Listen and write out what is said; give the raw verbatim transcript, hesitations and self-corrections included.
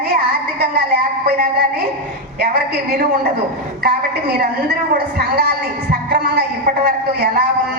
ఆర్థికంగా లేకపోయినా కానీ ఎవరికి విలువ ఉండదు. కాబట్టి మీరందరూ కూడా సంఘాల్ని సక్రమంగా ఇప్పటి వరకు ఎలా ఉన్నా.